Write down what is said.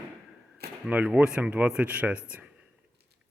0826.